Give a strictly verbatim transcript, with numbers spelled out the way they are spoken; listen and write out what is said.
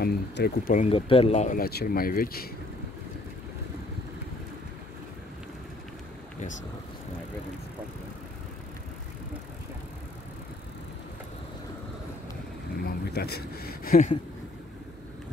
Am trecut pe lângă Perla, ăla cel mai vechi. Ia să, să mai vedem spatele. Așa. Nu m-am uitat.